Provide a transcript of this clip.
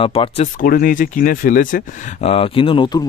Purchase করে নিয়েছে, কিনে ফেলেছে, কিন্তু নতুন।